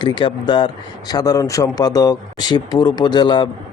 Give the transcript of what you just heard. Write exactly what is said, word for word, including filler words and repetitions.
রিকাবদার, সাধারণ সম্পাদক, শিবপুর উপজেলা।